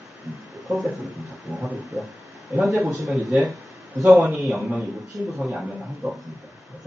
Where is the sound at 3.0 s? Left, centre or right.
Centre.